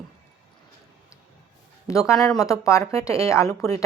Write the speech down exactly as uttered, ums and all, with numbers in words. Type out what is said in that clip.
দোকানের মতো পারফেক্ট এই আলু পুরিটা।